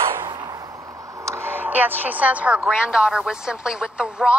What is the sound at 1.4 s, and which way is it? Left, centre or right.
A woman's voice, right.